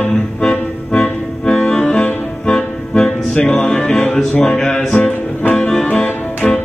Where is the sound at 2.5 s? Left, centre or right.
Centre.